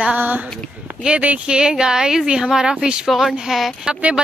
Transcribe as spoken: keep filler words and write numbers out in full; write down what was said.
ये देखिए गाइस, ये हमारा फिश पॉन्ड है। अपने।